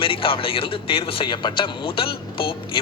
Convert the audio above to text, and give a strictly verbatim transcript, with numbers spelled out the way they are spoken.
அமெரிக்காவில இருந்து தேர்வு செய்யப்பட்ட முதல் போப்.